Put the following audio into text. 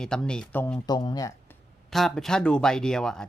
ตำหนิตรงเนี่ย ถ้าดูใบเดียวอ่ะ